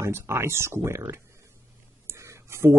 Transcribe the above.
Times I squared. 4